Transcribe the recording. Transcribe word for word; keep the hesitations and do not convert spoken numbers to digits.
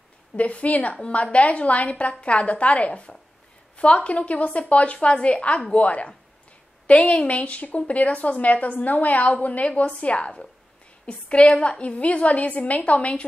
Defina uma deadline para cada tarefa. Foque no que você pode fazer agora. Tenha em mente que cumprir as suas metas não é algo negociável. Escreva e visualize mentalmente.